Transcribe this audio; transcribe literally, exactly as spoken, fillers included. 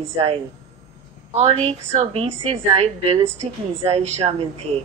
Missile और एक सौ बीस से ज़ायद बैलिस्टिक मिसाइल शामिल थे।